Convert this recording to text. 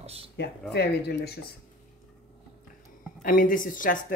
Yeah, very delicious. I mean, this is just